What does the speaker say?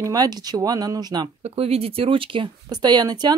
Понимает, для чего она нужна. Как вы видите, ручки постоянно тянут.